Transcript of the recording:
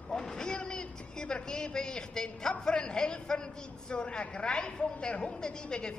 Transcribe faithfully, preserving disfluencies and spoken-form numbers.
Und hiermit übergebe ich den tapferen Helfern, die zur Ergreifung der Hundediebe geführt